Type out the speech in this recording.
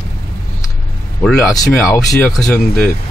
원래 아침에 9시 예약하셨는데.